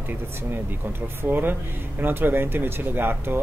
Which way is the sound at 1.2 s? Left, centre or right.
Right.